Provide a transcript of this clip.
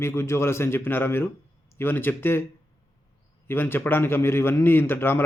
మీకు ఉద్యోగాలు వస్తాయని చెప్పినారా మీరు? ఇవన్నీ చెప్తే, ఇవన్నీ చెప్పడానికి మీరు ఇవన్నీ ఇంత డ్రామాలు.